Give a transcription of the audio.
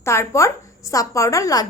তারপর Surf powder লাগিয়ে।